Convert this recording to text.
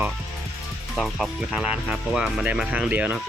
ต้องขอบคุณทางร้านครับ เพราะว่ามันได้มาครั้งเดียวเนาะ